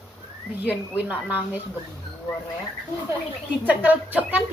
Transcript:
Biyen kuwi nak nangis gembor ya. Dicekel jok kan.